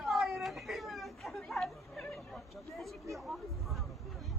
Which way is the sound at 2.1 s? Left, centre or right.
Centre.